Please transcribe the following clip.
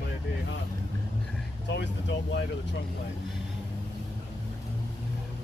Huh? It's always the dome light or the trunk light.